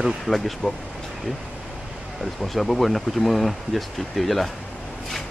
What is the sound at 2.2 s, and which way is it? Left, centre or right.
Speech, centre.